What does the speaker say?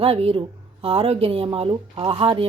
వీరు ఆరోగ్య నియమాలు, ఆహార.